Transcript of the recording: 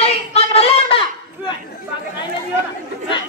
Magdalena.